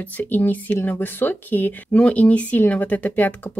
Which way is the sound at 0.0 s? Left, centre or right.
Left.